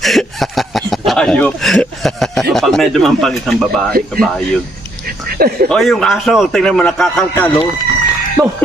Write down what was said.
Hayop. Pag may dumampang isang babae, kabayo. O yung aso, tingnan mo, nakakalkal, oh. No.